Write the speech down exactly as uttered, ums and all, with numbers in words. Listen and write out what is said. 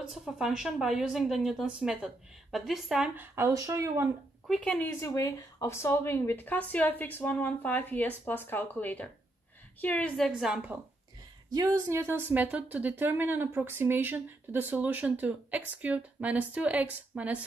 Of a function by using the Newton's method, but this time I will show you one quick and easy way of solving with Casio F X one one five E S Plus calculator. Here is the example. Use Newton's method to determine an approximation to the solution to x cubed minus two x minus